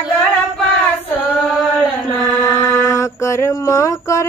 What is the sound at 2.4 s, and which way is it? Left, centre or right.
Mantra, left.